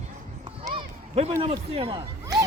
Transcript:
Вибий на Максима!